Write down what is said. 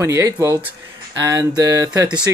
28 volt and 36